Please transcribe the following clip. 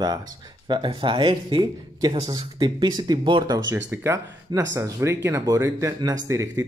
Θα έρθει και θα σας χτυπήσει την πόρτα ουσιαστικά να σας βρει και να μπορείτε να στηριχτείτε.